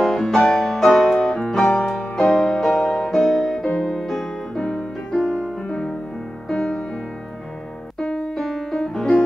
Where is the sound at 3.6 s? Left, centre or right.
Centre.